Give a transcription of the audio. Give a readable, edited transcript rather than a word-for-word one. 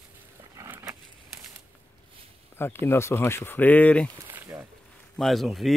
Aqui nosso Rancho Freire. Mais um vídeo.